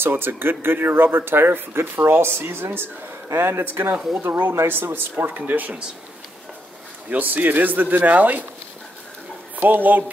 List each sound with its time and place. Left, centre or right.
0.0 s speech: right
3.7 s speech: right
7.1 s speech: right
9.6 s speech: right